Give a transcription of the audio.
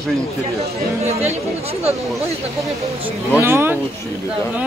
Интересно. Нет, я не получила, но многие знакомые получили. Многие получили, да?